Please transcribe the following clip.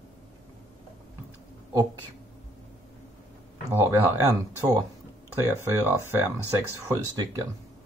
Och vad har vi här? 1, 2, 3, 4, 5, 6, 7 stycken.